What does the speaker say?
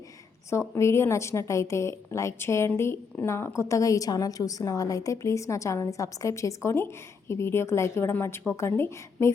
So video నచ్చినట్టయితే like చేయండి. నా కొత్తగా ఈ ఛానల్ చూస్తున్న వాళ్ళైతే ప్లీజ్ నా ఛానల్ని సబ్స్క్రైబ్ చేసుకొని ఈ వీడియోకి లైక్ ఇవ్వడం మర్చిపోకండి. మీ